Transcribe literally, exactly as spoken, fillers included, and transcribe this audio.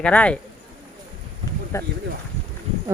ก็ได้ คนขี่มันดีกว่า